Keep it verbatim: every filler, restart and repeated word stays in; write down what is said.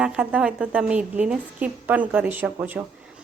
ખાતા હોય તો તમે ઇડલીને સ્કીપ પણ કરી શકો છો.